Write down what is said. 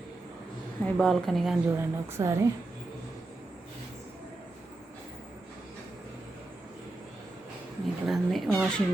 ఈ బాల్కనీ కానీ చూడండి ఒకసారి. ఇక్కడ అన్ని వాషింగ్.